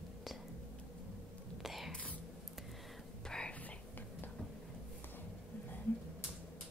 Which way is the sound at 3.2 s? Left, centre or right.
Centre.